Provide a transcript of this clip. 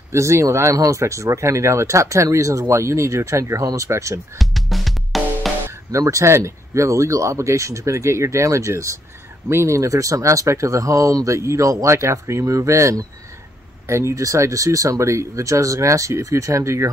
This is Ian with IM Home Inspections. We're counting down the top 10 reasons why you need to attend your home inspection. Number 10, you have a legal obligation to mitigate your damages. Meaning if there's some aspect of the home that you don't like after you move in and you decide to sue somebody, the judge is going to ask you if you attended your